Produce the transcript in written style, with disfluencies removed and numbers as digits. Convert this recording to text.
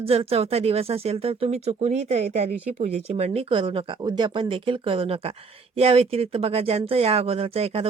जर चौथा दिवस असेल तर तुम्ही चुकूनही त्या दिवशी पूजेची मांडणी करू नका, उद्यापन देखील करू नका. या व्यतिरिक्त बघा, ज्यांचा या अगोदरचा एखादा